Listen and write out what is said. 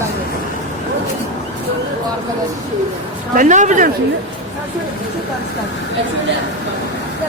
Ben ne yapacağım şimdi? Sen şöyle.